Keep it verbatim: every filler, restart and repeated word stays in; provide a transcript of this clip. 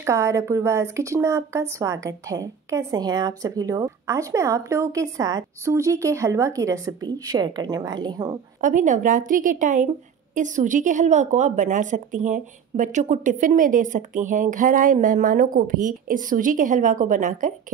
नमस्कार, अपूर्वाज किचन में आपका स्वागत है। कैसे हैं आप सभी लोग? आज मैं आप लोगों के साथ सूजी के हलवा की रेसिपी शेयर करने वाली हूँ। अभी नवरात्रि के टाइम इस सूजी के हलवा को आप बना सकती हैं, बच्चों को टिफ़िन में दे सकती हैं, घर आए मेहमानों को भी इस सूजी के हलवा को बनाकर।